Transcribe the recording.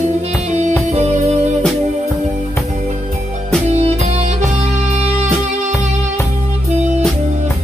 (no speech)